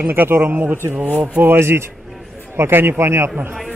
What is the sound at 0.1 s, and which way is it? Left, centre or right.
Speech, right.